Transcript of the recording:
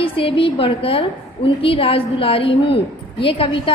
से भी बढ़कर उनकी राजदुलारी हूँ। ये कविता।